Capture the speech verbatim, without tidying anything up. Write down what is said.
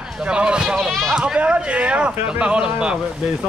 两百块，两百块，两百。啊，后壁还一个哦。两百块，两百。